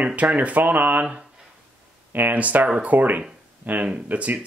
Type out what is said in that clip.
You turn your phone on and start recording. And it's